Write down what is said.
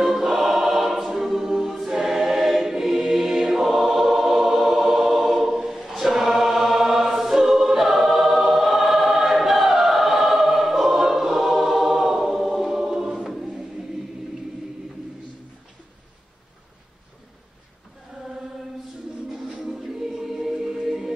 Come to take me home, just to know I'm bound for glory. And to